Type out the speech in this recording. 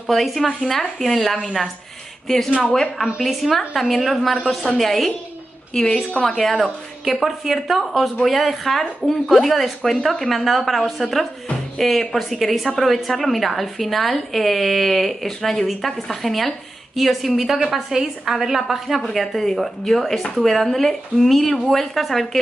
Podéis imaginar, tienen láminas. Tienes una web amplísima, también los marcos son de ahí y veis cómo ha quedado. Que por cierto, os voy a dejar un código de descuento que me han dado para vosotros, por si queréis aprovecharlo. Mira, al final es una ayudita que está genial. Y os invito a que paséis a ver la página porque ya te digo, yo estuve dándole mil vueltas a ver qué